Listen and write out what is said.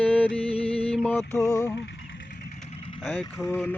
মতো এখন।